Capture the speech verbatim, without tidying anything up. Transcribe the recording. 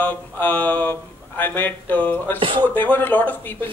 Uh, I met, uh, so there were a lot of people.